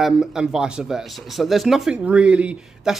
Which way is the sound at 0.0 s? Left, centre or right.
Centre.